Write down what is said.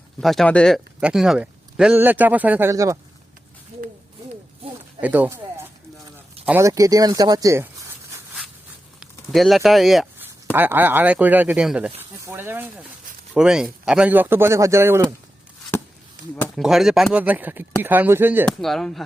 First আমাদের packing হবে। লে লে, লে, চাপা, সাইকেল সাইকেল চাপা। এই তো আমাদের কেটিএম চাপাচ্ছে। 1.5 লাখ টাকা, 2.5 কোটি টাকা কেটিএমটাতে। পড়ে যাবে না? পড়বে নি। আপনার কি বক্তব্য আছে ঘর যাওয়ার আগে বলুন। ঘরে যে পান পাত কি খাবেন বলছিলেন যে? গরম।